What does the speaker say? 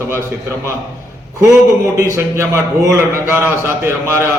ક્ષેત્રમાં ખૂબ મોટી સંખ્યામાં ઢોલ નગારા સાથે અમારા.